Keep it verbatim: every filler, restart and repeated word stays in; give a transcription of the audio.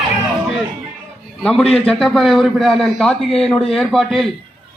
நம்முடைய சட்டப்பேரவை உறுப்பினர் அண்ணன் கார்த்திகேயனுடைய ஏற்பாட்டில்.